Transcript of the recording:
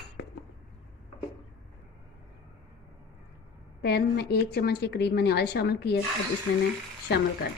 Pan में 1 चम्मच के करीब मैंने ऑयल शामिल किया। अब इसमें मैं शामिल कर।